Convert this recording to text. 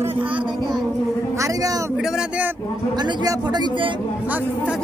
अरे भैया वीडियो बनाते हैं, अनुज भैया फोटो खींचते हैं।